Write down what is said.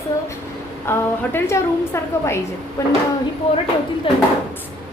असं हॉटेलच्या रूमसारखं पाहिजे, पण ही पोरं ठेवतील तरी.